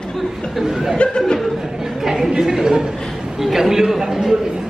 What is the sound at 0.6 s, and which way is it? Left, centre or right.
Speech, centre.